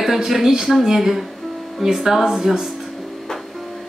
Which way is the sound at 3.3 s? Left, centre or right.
Centre.